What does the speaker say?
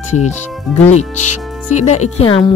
Glitch. See that it can't.